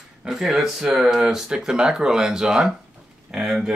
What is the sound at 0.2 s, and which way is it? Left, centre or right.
Speech, centre.